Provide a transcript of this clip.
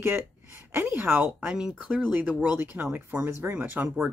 Anyhow, I mean, clearly the World Economic Forum is very much on board.